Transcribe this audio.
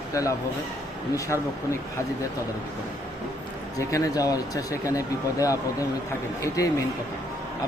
লাভ হবে, উনি সার্বক্ষণিক হাজিদের তদারকি করেন, যেখানে যাওয়ার ইচ্ছা সেখানে বিপদে আপদে উনি থাকেন, এটাই মেইন কথা।